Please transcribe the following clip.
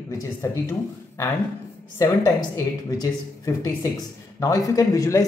which is 32, and 7 times 8, which is 56. Now if you can visualize